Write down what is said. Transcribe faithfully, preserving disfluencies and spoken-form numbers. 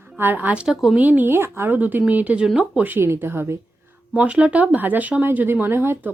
আর আঁচটা কমিয়ে নিয়ে আরও দু তিন মিনিটের জন্য কষিয়ে নিতে হবে। মশলাটা ভাজার সময় যদি মনে হয়।